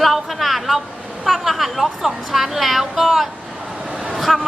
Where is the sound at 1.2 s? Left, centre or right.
Centre.